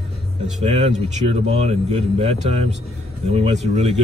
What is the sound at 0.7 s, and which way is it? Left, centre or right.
A man's voice, right.